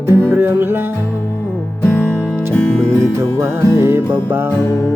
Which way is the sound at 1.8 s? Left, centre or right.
Left.